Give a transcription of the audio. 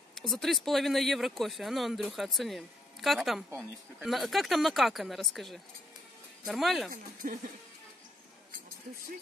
За 3,5 евро кофе. А ну, Андрюха, оцени. Как там? Вполне себе. Как там накакано, расскажи. Нормально?